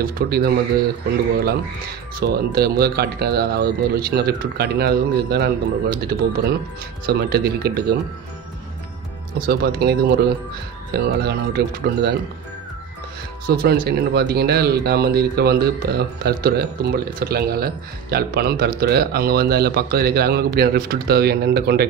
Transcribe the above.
Rift இதை வந்து கொண்டு போகலாம். ஸோ அந்த முதல் காட்டினது, அதாவது முதல் சின்ன ரிஃப்ட் காட்டினா அதுவும் இதுதான் நான் எடுத்துகிட்டு போக போகிறேன். ஸோ மற்றது இருக்கட்டுக்கும். ஸோ பார்த்திங்கன்னா இதுவும் ஒரு அழகான ஒரு ரிஃப்ட் ஒன்று தான். ஸோ ஃப்ரெண்ட்ஸ், என்னென்னு பார்த்தீங்கன்னா நாம் வந்து இருக்கிற வந்து இப்போ பருத்துறை, தும்பளை ஸ்ரீலங்காவில் யாழ்ப்பாணம் பருத்துறை. அங்கே வந்து அதில் பக்கத்தில் இருக்கிற அவங்களுக்கு இப்படி ரிஃப்ட் தேவை என்னென்ன கான்டாக்ட்.